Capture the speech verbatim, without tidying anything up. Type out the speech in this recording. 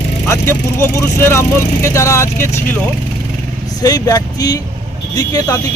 আজকে পূর্বপুরুষের আমল থেকে যারা আজকে ছিল, সেই ব্যক্তি দিকে তাদেরকে।